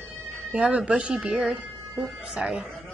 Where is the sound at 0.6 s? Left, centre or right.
Right.